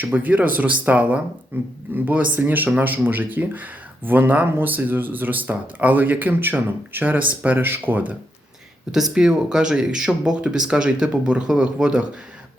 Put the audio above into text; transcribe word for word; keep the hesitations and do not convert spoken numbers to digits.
Щоб віра зростала, була сильніша в нашому житті, вона мусить зростати. Але яким чином? Через перешкоди. Отець Піо каже, якщо Бог тобі скаже йти по бурхливих водах,